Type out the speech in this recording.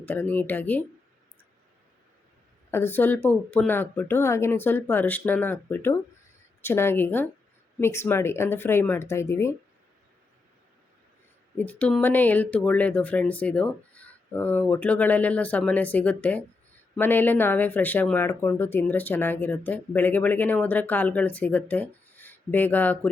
ಥರ ನೀಟಾಗಿ ಅದು ಸ್ವಲ್ಪ ಉಪ್ಪನ್ನು ಹಾಕ್ಬಿಟ್ಟು, ಹಾಗೆಯೇ ಸ್ವಲ್ಪ ಅರಿಶಿಣನ ಹಾಕ್ಬಿಟ್ಟು ಚೆನ್ನಾಗೀಗ ಮಿಕ್ಸ್ ಮಾಡಿ, ಅಂದರೆ ಫ್ರೈ ಮಾಡ್ತಾಯಿದ್ದೀವಿ. ಇದು ತುಂಬಾ ಹೆಲ್ತ್ಗೆ ಒಳ್ಳೆಯದು ಫ್ರೆಂಡ್ಸ್. ಇದು ಹೋಟ್ಲುಗಳಲ್ಲೆಲ್ಲ ಸಾಮಾನ್ಯ ಸಿಗುತ್ತೆ, ಮನೆಯಲ್ಲೇ ನಾವೇ ಫ್ರೆಶ್ಶಾಗಿ ಮಾಡಿಕೊಂಡು ತಿಂದರೆ ಚೆನ್ನಾಗಿರುತ್ತೆ. ಬೆಳಗ್ಗೆ ಬೆಳಗ್ಗೆನೇ ಹೋದರೆ ಕಾಳುಗಳು ಸಿಗುತ್ತೆ ಬೇಗ.